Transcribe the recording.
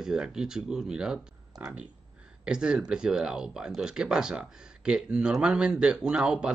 De aquí, chicos, mirad, aquí. Este es el precio de la OPA. Entonces, ¿qué pasa? Que normalmente una OPA